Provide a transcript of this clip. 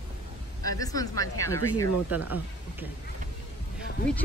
This one's Montana. This is Montana. Oh, okay. Which